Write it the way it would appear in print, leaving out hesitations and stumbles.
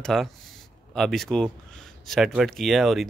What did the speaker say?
था, अब इसको सेट वेट किया है और।